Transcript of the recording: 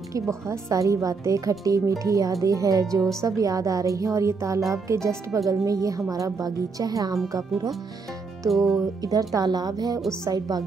की बहुत सारी बातें, खट्टी मीठी यादें हैं जो सब याद आ रही हैं। और ये तालाब के जस्ट बगल में ये हमारा बागीचा है आम का पूरा। तो इधर तालाब है, उस साइड।